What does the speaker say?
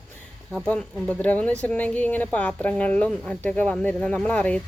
അപ്പം ഉപദ്രവം എന്ന് വെച്ചിട്ടുണ്ടെങ്കിൽ ഇങ്ങനെ പാത്രങ്ങളിലും മറ്റൊക്കെ വന്നിരുന്ന നമ്മളറിയ.